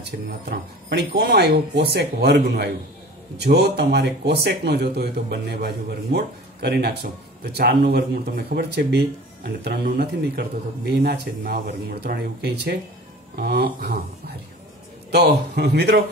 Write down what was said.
છેદમાં 3. પણ એ કોનો આવ્યો? કોસેક વર્ગનો આવ્યો. જો તમારે કોસેકનો જોતો હોય તો બંને બાજુ વર્ગમૂળ કરી નાખશો. તો 4નું વર્ગમૂળ તમને ખબર છે 2, અને 3નું નથી નીકળતો, તો 2ના છેદમાં વર્ગમૂળ 3 એવું કંઈ છે? હા, તો મિત્રો.